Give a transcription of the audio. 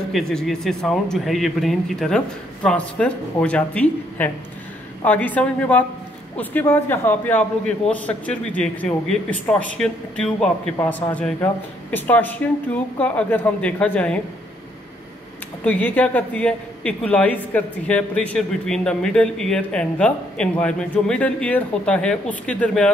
के ज़रिए से साउंड जो है ये ब्रेन की तरफ ट्रांसफ़र हो जाती है। आगे समझ में बात। उसके बाद यहाँ पे आप लोग एक और स्ट्रक्चर भी देख रहे होगे, यूस्टेशियन ट्यूब आपके पास आ जाएगा। यूस्टेशियन ट्यूब का अगर हम देखा जाए तो ये क्या करती है, इक्वलाइज करती है pressure between the middle ear and the environment। जो मिडल ईयर होता है उसके दरमियान।